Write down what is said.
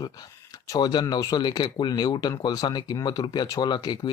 6,900 લેખે કુલ 90 ટન કોલસાની કિંમત રૂપિયા 6,21.